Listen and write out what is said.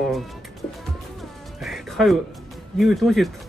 哎，它有，因为东西。